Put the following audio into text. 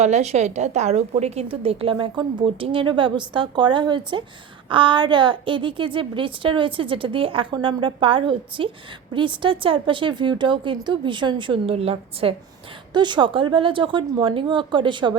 জলাশয়টা, তার উপরে কিন্তু দেখলাম এখন বোটিংয়েরও ব্যবস্থা করা হয়েছে। আর এদিকে যে ব্রিজটা রয়েছে, যেটা দিয়ে এখন আমরা পার হচ্ছি, ব্রিজটার চারপাশের ভিউটাও কিন্তু ভীষণ সুন্দর লাগছে। তো সকালবেলা যখন মর্নিং ওয়াক করে সবাই।